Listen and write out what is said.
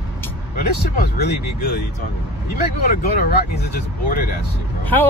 Bro, this shit must really be good. You talking about? You make me want to go to Rockney's and just order that shit, bro. How